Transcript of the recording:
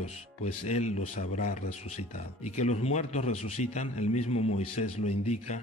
pues Él los habrá resucitado. Y que los muertos resucitan, el mismo Moisés lo indica.